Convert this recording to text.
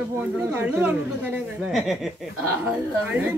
തള്ളു തള്ളുണ്ട്.